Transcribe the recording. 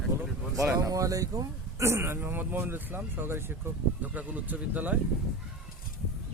বলেন। আসসালামু আলাইকুম, আমি মোহাম্মদ মমিনুল ইসলাম, সহকারী শিক্ষক, ধোকড়াকুল উচ্চ বিদ্যালয়।